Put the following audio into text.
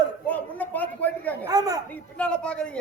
முன்ன பார்த்து போயிட்டு இருக்காங்க. ஆமா. நீங்க பின்னால பாக்குறீங்க.